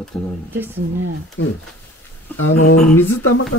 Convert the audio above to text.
ってない。ですね。うん。水玉か。